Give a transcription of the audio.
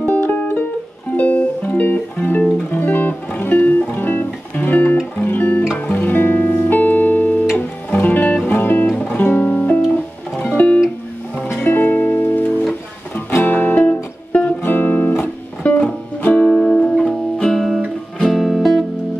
(no speech)